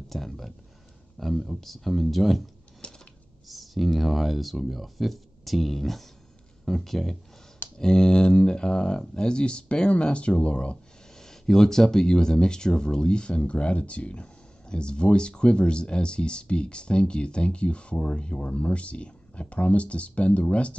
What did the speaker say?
10, but I'm enjoying seeing how high this will go. 15. Okay. And as you spare Master Loril, he looks up at you with a mixture of relief and gratitude. His voice quivers as he speaks. Thank you, thank you for your mercy. I promise to spend the rest